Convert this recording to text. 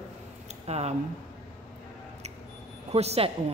corset on.